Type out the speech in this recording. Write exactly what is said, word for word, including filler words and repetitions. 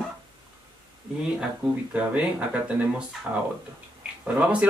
Y a cúbica B, acá tenemos a otro. Bueno, vamos a ir